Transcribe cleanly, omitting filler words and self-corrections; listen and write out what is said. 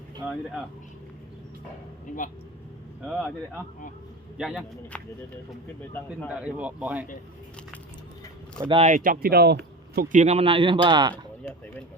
เออนี่แหละเออ นี่บ่ เออนี่แหละเอา ยัง เดี๋ยวผมขึ้นไปตั้ง ขึ้นแต่บอกให้ ก็ได้จ็อกที่เราถกเถียงกันมานานนะว่า ขออนุญาตใส่แว่นก่อน